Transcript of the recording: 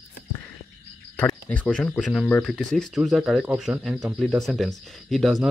Next question, question number 56. Choose the correct option and complete the sentence. He does not.